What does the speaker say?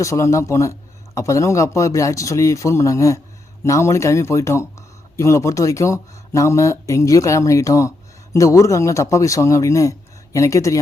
சொல்லலான்னு தான் போனேன். அப்போ தானே உங்கள் அப்பா இப்படி ஆயிடுச்சுன்னு சொல்லி ஃபோன் பண்ணாங்க. நாமளும் கிளம்பி போயிட்டோம். இவங்களை பொறுத்த வரைக்கும் நாம் எங்கேயோ கல்யாணம் பண்ணிக்கிட்டோம், இந்த ஊருக்காரங்களாம் தப்பாக பேசுவாங்க அப்படின்னு எனக்கே தெரியாமல்.